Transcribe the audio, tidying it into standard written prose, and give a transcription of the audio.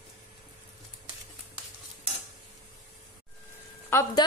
अब